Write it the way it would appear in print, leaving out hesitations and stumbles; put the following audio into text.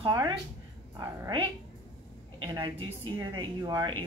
Card. All right. And I do see here that you are a